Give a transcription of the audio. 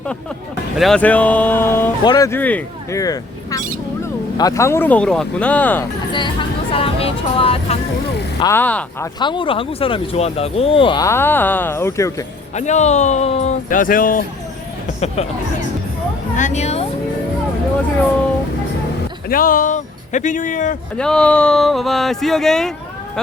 안녕하세요. What are you doing here? 탕후루. 아, 탕후루 먹으러 왔구나. 네, 한국 사람이 좋아 탕후루. 아, 탕후루 한국 사람이 좋아한다고? 아, 오케이, 오케이. 안녕. 안녕하세요. 안녕. 안녕하세요. 안녕. Happy New Year. 안녕. Bye bye. See you again.